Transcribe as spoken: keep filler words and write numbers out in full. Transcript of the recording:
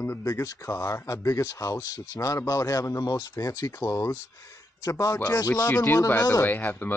The biggest car, a biggest house. It's not about having the most fancy clothes. It's about just Well, which you do, loving one another. by the way, have the most.